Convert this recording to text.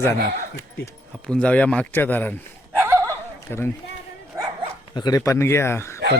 जाणार. आपण जाऊया मागच्या दारान, कारण अकडे पणग्या.